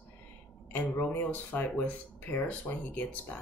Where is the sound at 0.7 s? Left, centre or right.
Left.